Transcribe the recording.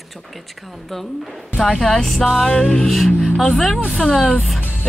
Çok geç kaldım. Arkadaşlar, hazır mısınız?